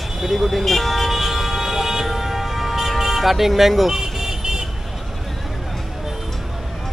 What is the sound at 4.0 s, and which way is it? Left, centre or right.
Vehicle, centre.